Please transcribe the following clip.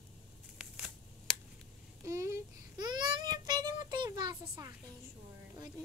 Mami, pwede mo ito ibasa sa akin? Sure.